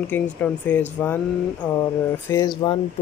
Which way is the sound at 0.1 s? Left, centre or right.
Centre.